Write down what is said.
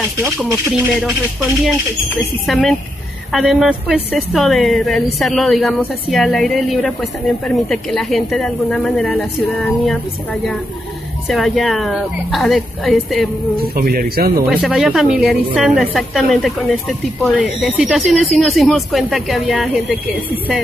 ¿No? Como primeros respondientes, precisamente. Además, pues esto de realizarlo, digamos así, al aire libre, pues también permite que la gente, de alguna manera, la ciudadanía, pues se vaya familiarizando, pues se vaya familiarizando exactamente con este tipo de situaciones. Y nos dimos cuenta que había gente que sí se